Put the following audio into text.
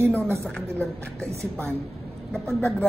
Malinaw na sa kanilang kaisipan na pag nag